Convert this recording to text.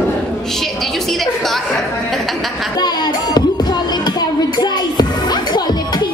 Shit, did you see that thought? You call it paradise, I call it peace.